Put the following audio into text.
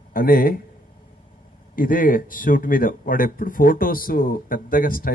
అని ఇదే షూట్ మీద వాడు ఎప్పుడు ఫొటోస్ పెద్దగా స్టైల్.